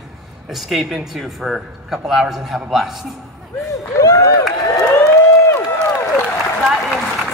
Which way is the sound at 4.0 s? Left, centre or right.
Left.